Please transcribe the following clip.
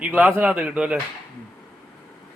ഈ ഗ്ലാസ്സിനകത്ത് കിട്ടും അല്ലേ?